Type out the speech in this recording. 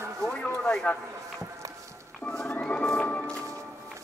東洋大学。